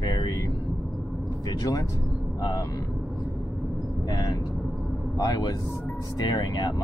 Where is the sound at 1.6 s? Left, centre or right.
Left.